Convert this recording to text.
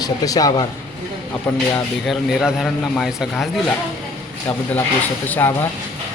शतशः आभार. आपण या बेघर निराधारांना मायेचा घास दिला त्याबद्दल आपले शतशः आभार.